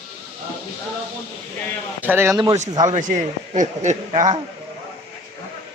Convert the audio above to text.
সারিয়াকান্দি মরিচ কি ঝাল বেশি? হ্যাঁ।